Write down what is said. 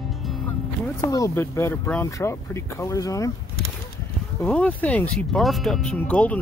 Well, that's a little bit better brown trout. Pretty colors on him. Of all the things, he barfed up some golden